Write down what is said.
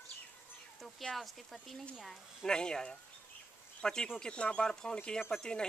तो क्या उसके पति नहीं आए? नहीं आया। पति को कितना बार फोन किए, पति नहीं।